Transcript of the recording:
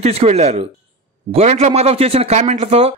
తీసుకువెళ్లారు. గోరంట్ల మాధవ్ చేసిన కామెంట్లతో